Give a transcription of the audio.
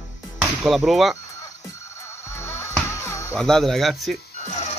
Piccola prova. Guardate ragazzi.